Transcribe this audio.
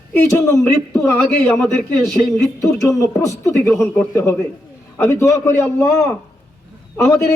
এই জন্য মৃত্যুর আগেই আমাদেরকে সেই মৃত্যুর জন্য প্রস্তুতি গ্রহণ করতে হবে। আমি দোয়া করি আল্লাহ আমাদের।